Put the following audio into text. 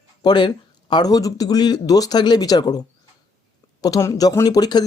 পরের আরোহ যুক্তিগুলির দোষ থাকলে বিচার করো। প্রথম, যখনই পরীক্ষা।